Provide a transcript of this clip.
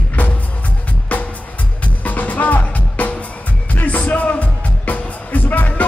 But this song is about